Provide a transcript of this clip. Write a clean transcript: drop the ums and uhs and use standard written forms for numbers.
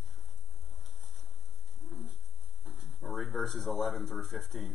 We'll read verses 11 through 15.